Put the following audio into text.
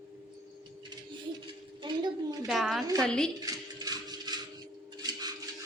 ಬ್ಯಾಕಲ್ಲಿ.